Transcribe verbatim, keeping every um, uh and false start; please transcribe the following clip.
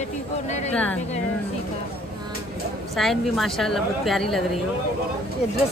Sign भी माशाल्लाह बहुत प्यारी लग रही हो। ये ड्रेस।